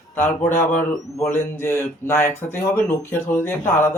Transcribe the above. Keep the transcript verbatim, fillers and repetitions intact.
তারপরে আবার বলেন যে না, একসাথেই হবে, লক্ষ্মী আর সরস্বতী একটা আলাদা।